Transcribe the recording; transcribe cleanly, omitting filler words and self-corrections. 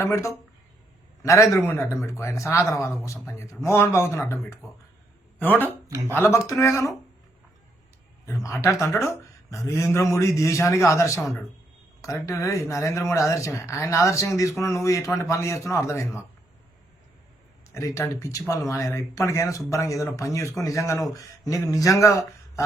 పెడతావు? నరేంద్ర మోడీని అడ్డం పెట్టుకో, ఆయన సనాతనవాదం కోసం పనిచేస్తాడు. మోహన్ భగవత్ని అడ్డం పెట్టుకో, ఏమంటావు? వాళ్ళ భక్తునివే గాను. నేను మాట్లాడుతుంటాడు నరేంద్ర మోడీ దేశానికి ఆదర్శం అంటాడు. కరెక్ట్, నరేంద్ర మోడీ ఆదర్శమే. ఆయన ఆదర్శంగా తీసుకున్న నువ్వు ఎటువంటి పనులు చేస్తున్నావు అర్థమైంది మాకు. అరే ఇట్లాంటి పిచ్చి పనులు మానేరా. ఇప్పటికైనా శుభ్రంగా ఏదైనా పని చేసుకుని నిజంగా నువ్వు నీకు నిజంగా.